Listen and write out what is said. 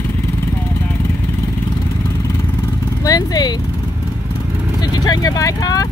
Lindsay, should you turn your bike off?